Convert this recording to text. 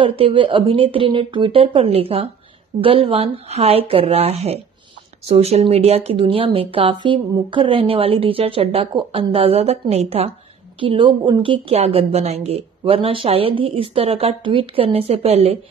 करते हुए अभिनेत्री ने ट्विटर पर लिखा, गलवान हाय कर रहा है। सोशल मीडिया की दुनिया में काफी मुखर रहने वाली ऋचा चड्ढा को अंदाजा तक नहीं था कि लोग उनकी क्या गत बनाएंगे, वरना शायद ही इस तरह का ट्वीट करने से पहले।